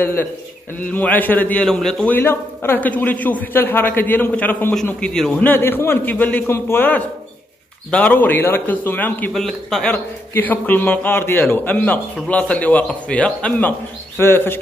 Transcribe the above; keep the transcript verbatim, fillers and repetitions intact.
المعاشره ديالهم اللي طويلة راه كتولي تشوف حتى الحركة ديالهم، كتعرفهم شنو كيديروا. هنا الاخوان كيبان لكم الطويرات ضروري الا ركزتوا معاهم كيبان لك الطائر كيحك المنقار ديالو، اما في البلاصة اللي واقف فيها، اما فاش.